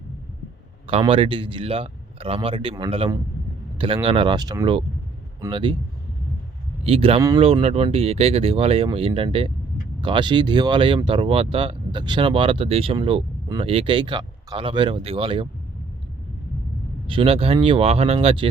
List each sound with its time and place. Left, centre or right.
0.9 s speech: right
6.8 s speech: right
17.1 s speech: right